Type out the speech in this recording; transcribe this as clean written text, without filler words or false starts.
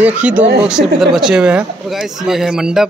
एक ही दो लोग सिर्फ इधर बचे हुए हैं। और गाइस ये है मंडप।